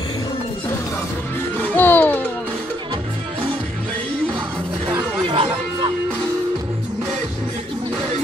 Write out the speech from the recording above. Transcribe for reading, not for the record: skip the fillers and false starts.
Oh.